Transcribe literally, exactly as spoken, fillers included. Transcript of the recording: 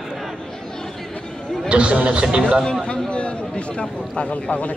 Jersey FC team का। पागल पागल।